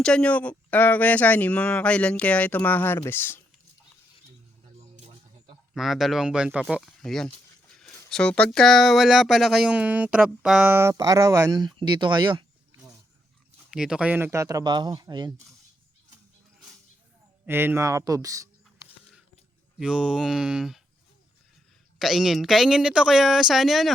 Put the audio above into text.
Tansya nyo, Kuya Sani, mga kailan kaya ito ma-harvest? 2 buwan pa ito. Mga 2 buwan pa po. Ayan. So pagka wala pala kayong paarawan, dito kayo. Oo. Dito kayo nagtatrabaho. Ayan. Ayan mga kapobs. Yung kaingin. Kaingin ito, Kuya Sani, ano?